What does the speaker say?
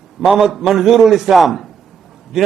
Mohammad Manjurul Islam.